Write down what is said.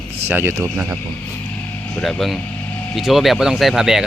ชาว YouTube นะครับผม ผู้ใดเบิ่งสิโชว์แบบบ่ต้องใส่ผ้าแบก